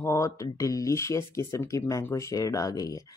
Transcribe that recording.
बहुत डिलीशियस किस्म की मैंगो शेड आ गई है।